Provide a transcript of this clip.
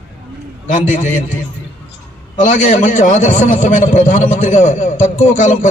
గాంధీ జయంతి. అలాగే మంచి ఆదర్శవంతమైన ప్రధానమంత్రిగా తక్కువ కాలం.